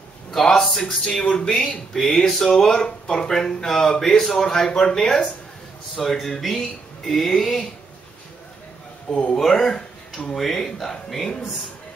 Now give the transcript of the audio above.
Cos 60 would be base over hypotenuse. So it will be A over 2A, that means